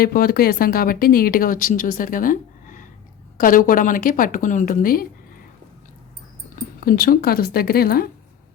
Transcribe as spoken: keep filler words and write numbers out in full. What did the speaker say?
వైపు వరకు వేసాం కాబట్టి నీట్గా వచ్చింది చూసారు కదా. కరువు కూడా మనకి పట్టుకుని ఉంటుంది. కొంచెం కరువు దగ్గర ఇలా.